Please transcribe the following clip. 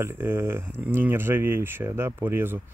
Не нержавеющая, да, по резу.